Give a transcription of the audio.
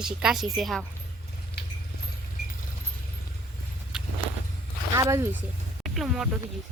કાશી છે હાવ. આ બાજુ છે, એટલું મોટું થઈ ગયું છે.